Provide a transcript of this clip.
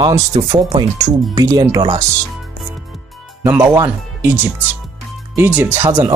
Amounts to $4.2 billion. Number 1. Egypt. Egypt has an